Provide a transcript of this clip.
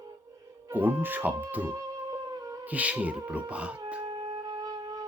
কোন শব্দ কিসের প্রপাত?